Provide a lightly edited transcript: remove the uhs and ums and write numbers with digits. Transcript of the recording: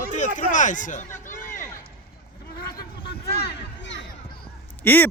Ты открывайся. І.